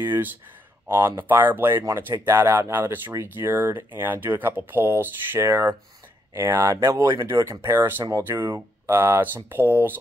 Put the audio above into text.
Use on the Fireblade. Want to take that out now that it's re-geared and do a couple pulls to share. And maybe we'll even do a comparison. We'll do some pulls